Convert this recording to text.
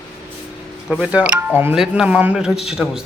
তবে এটা অমলেট না মামলেট হয়েছে সেটা বুঝতে।